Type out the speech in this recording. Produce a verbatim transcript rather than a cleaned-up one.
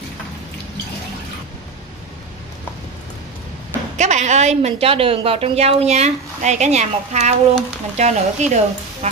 Các bạn ơi, mình cho đường vào trong dâu nha. Đây cả nhà một thau luôn, mình cho nửa ký đường.